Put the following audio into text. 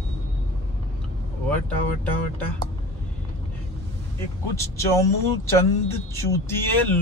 वटा वटा वटा, ये कुछ चौमू चंद चूतिए।